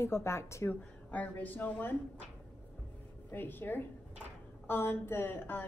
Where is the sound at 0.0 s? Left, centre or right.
Left.